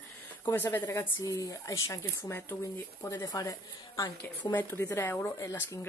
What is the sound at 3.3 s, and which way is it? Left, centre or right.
Speech, left.